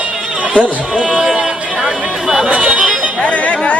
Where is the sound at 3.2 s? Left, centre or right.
Left.